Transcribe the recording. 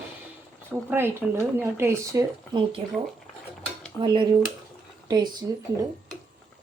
സൂപ്പറായിട്ടുണ്ട്. ഞാൻ ടേസ്റ്റ് നോക്കിയപ്പോൾ നല്ലൊരു ടേസ്റ്റ് ഉണ്ട്.